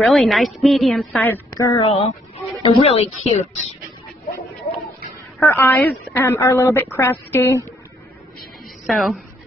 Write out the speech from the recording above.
Really nice medium-sized girl. Really cute. Her eyes are a little bit crusty, so.